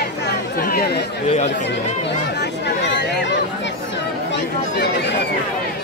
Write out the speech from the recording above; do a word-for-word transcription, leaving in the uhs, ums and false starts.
Did you get it? Yeah, I get it.